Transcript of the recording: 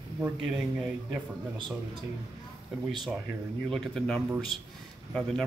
We're getting a different Minnesota team than we saw here. And you look at the numbers.